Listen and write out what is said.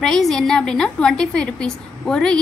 Price என்ன அப்படின்னா 25 rupees. ஒரு.